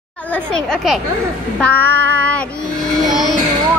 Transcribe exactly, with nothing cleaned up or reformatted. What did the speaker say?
Let's sing. Okay. Body.